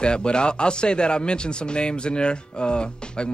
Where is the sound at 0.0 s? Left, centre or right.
Left.